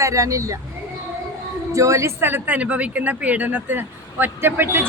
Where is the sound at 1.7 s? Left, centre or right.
Right.